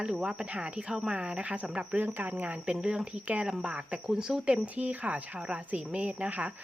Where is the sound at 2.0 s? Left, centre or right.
Right.